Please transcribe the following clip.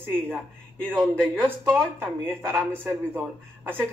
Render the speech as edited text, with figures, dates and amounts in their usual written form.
Siga. Y donde yo estoy, también estará mi servidor. Así que